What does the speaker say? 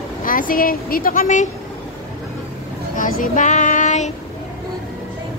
Ah, sige, dito kami. Ah, sige, bye.